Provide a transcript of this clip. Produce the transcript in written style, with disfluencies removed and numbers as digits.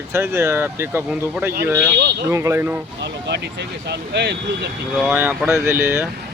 થઈ જાય, પિકઅપ ઊંધું પડી ગયું છે ડુંગળીનું. હાલો, ગાડી થઈ ગઈ ચાલુ. એ બ્લુઝર. તો અહીંયા પડાઈ દેલી છે.